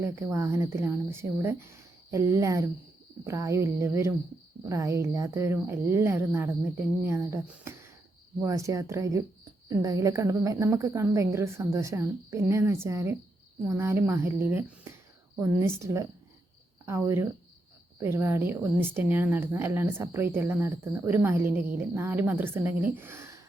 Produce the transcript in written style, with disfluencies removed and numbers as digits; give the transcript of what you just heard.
ഒക്കെ വാഹനത്തിലാണ്. പക്ഷേ ഇവിടെ എല്ലാവരും പ്രായമുള്ളവരും പ്രായമില്ലാത്തവരും എല്ലാവരും നടന്നിട്ട് തന്നെയാണ് കേട്ടോ ഘോഷയാത്രയിൽ ഉണ്ടാകില്ല. കാണുമ്പോൾ നമുക്ക് കാണുമ്പോൾ ഭയങ്കര സന്തോഷമാണ്. പിന്നെയെന്ന് വെച്ചാൽ 3-4 മഹല്ലിൽ ഒന്നിച്ചിട്ടുള്ള ആ ഒരു പരിപാടി ഒന്നിച്ചിട്ട് തന്നെയാണ് നടത്തുന്നത്. അല്ലാണ്ട് സെപ്പറേറ്റ് അല്ല നടത്തുന്നത്. ഒരു മഹല്ലിന്റെ കീഴിൽ 4 മദ്രസ ഉണ്ടെങ്കിൽ.